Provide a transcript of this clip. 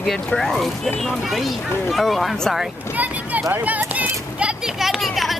Good parade. Oh, I'm sorry.